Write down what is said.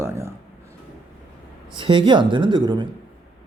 아니야. 3개 안 되는데 그러면?